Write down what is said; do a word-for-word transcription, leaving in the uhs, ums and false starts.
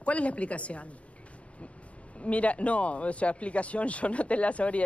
¿Cuál es la explicación? Mira, no, o sea, explicación yo no te la sabría.